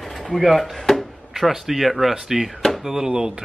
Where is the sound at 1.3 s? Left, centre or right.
Centre.